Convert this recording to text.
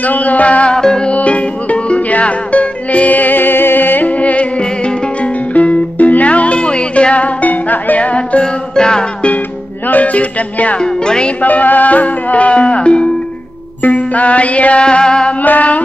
သုံးသွားဘူးကြလေ နောင်ဝေကြသာယာထုကလွန်ကျူတမြဝရိပဝသာယာမံ။